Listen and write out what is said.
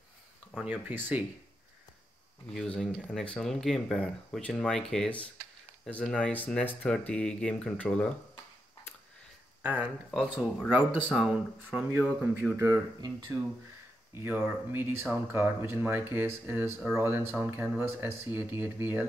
On your PC using an external gamepad, which in my case is a nice NES30 game controller, and also route the sound from your computer into your MIDI sound card, which in my case is a Roland Sound Canvas SC88VL.